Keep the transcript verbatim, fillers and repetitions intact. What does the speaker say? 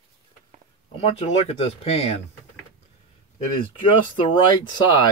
I want you to look at this pan. It is just the right size.